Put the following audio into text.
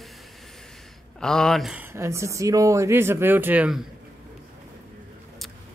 And since, you know, it is about